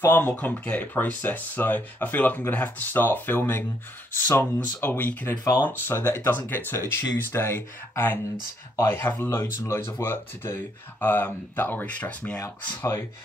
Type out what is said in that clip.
Far more complicated process, so I feel like I'm going to have to start filming songs a week in advance so that it doesn't get to a Tuesday and I have loads and loads of work to do. That already stressed me out. So.